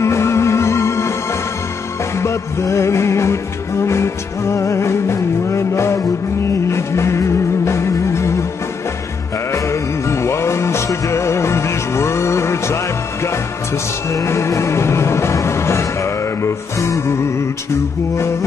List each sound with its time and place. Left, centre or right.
0.0 s music: left
2.1 s music: left
9.5 s music: left
14.1 s music: left